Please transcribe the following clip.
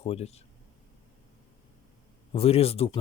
Ходять. Виріс дуб.